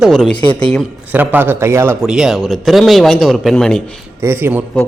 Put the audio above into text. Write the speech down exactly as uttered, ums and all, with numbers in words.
ஒரு விஷயத்தையும் சிறப்பாக கையாளக்கூடிய ஒரு திறமை வாய்ந்த ஒரு பெண்மணி. தேசிய முற்போக்கு.